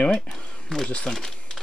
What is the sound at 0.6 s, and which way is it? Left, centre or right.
Speech, centre.